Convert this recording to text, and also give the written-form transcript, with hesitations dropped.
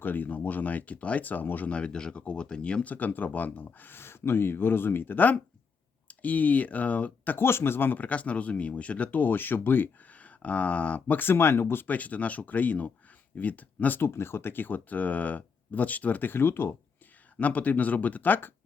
Каліну, а може, навіть китайця, а може, навіть даже какого-то німця контрабандного. Ну і ви розумієте, да? І також ми з вами прекрасно розуміємо, що для того, щоби максимально убезпечити нашу країну від наступних отаких от 24 лютого, нам потрібно зробити так,